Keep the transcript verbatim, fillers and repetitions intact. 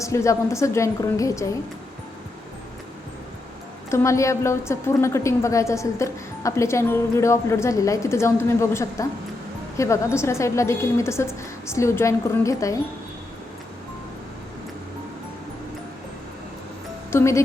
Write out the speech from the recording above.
Sleeves आपण तसंच join करून घ्यायचे आहे. तुम्हाला या ब्लाऊजचं पूर्ण कटिंग बघायचं असेल तर आपल्या चॅनलवर व्हिडिओ अपलोड झालेला आहे, तिथे जाऊन तुम्ही बघू शकता. हे बघा, दुसऱ्या साईडला देखील मी तसंच स्लीव जॉईन करून घेत आहे. तुम्ही.